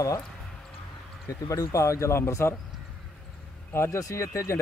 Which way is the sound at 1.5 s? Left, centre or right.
Left.